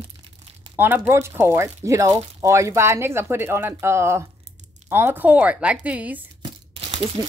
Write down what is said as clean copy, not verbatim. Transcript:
on a brooch cord, you know, or you buy a necklace, I put it on a cord like these. It's